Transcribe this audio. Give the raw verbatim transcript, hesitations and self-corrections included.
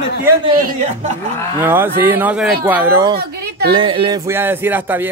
No, sí, no se descuadró. Le, le fui a decir hasta bien.